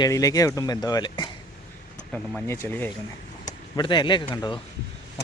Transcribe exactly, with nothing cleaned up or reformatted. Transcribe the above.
ചെളിയിലേക്ക് ചവിട്ടുമ്പോൾ എന്തോ പോലെ കണ്ടോ, മഞ്ഞ ചെളിയായിരിക്കുന്നത്. ഇവിടുത്തെ ഇലയൊക്കെ കണ്ടോ?